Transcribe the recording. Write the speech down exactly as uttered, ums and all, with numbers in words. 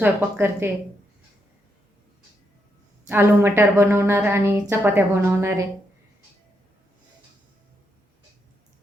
स्वयंपाक करते. आलू मटर बनवणार आणि चपात्या बनवणार आहे.